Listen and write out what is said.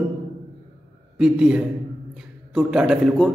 पीती है? तो टाडाफिल को।